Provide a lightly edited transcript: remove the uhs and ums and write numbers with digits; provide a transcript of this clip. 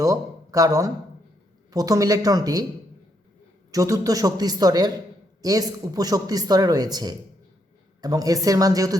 কারণ প্রথম ইলেকট্রনটি চতুর্থ শক্তি স্তরের এস উপশক্তি স্তরে রয়েছে এবং এস এর মান যেহেতু